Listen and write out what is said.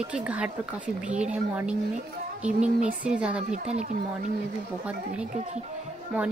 देखिए घाट पर काफ़ी भीड़ है मॉर्निंग में, इवनिंग में इससे भी ज़्यादा भीड़ था, लेकिन मॉर्निंग में भी बहुत भीड़ है क्योंकि मॉर्निंग।